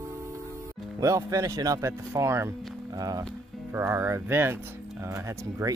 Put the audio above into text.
Well, finishing up at the farm for our event, I had some great